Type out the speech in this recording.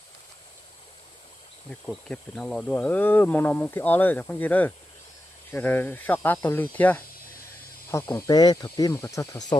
Đây của kia bị nó lò đua mong nó mong thì oเลยแต่คนgì đâu sẽ sọ cá tàu lưu thia họ cũng bé thập pin một cái thọ sâu.